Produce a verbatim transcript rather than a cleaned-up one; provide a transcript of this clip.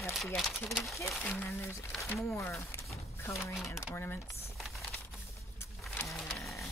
Have the activity kit, and then there's more coloring and ornaments. Uh,